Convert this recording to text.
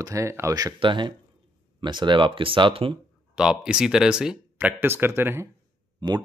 है, आवश्यकता है। मैं सदैव आपके साथ हूं, तो आप इसी तरह से प्रैक्टिस करते रहें।